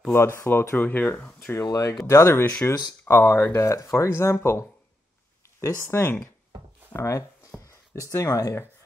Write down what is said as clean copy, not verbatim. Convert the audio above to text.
blood flow through here, through your leg. The other issues are that, for example, this thing, all right, this thing right here.